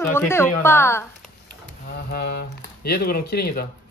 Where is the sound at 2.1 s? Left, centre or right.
Left.